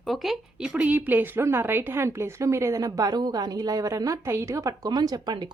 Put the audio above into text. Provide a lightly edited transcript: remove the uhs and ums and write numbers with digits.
Okay, ఇప్పుడు ఈ ప్లేస్లో నా రైట్ హ్యాండ్ ప్లేస్లో మీరు ఏదైనా బరువు కానీ ఇలా ఎవరైనా టైట్గా పట్టుకోమని చెప్పండి.